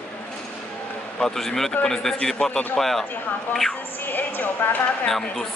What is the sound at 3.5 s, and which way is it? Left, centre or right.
Speech, centre.